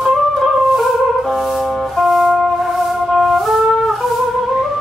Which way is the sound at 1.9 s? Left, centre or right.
Centre.